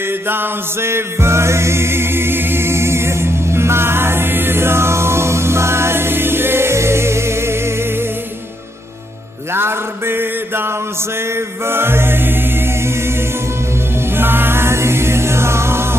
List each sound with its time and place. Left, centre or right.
0.0 s music: right
9.5 s mantra: right
11.3 s music: right